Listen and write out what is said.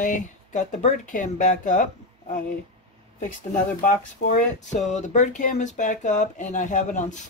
I got the Birdcam back up. I fixed another box for it. So the Birdcam is back up and I have it on